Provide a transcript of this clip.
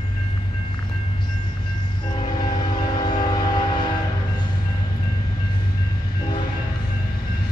(no speech)